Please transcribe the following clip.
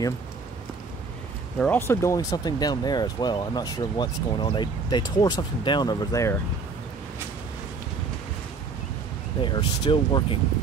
They're also doing something down there as well. I'm not sure what's going on. They tore something down over there. They are still working.